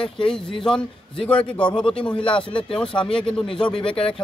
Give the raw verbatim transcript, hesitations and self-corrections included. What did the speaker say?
সেই যিজন যিগৰাকী গৰ্ভৱতী মহিলা আছিলে, তেওঁৰ স্বামীয়ে কিন্তু নিজৰ বিবেকেৰে।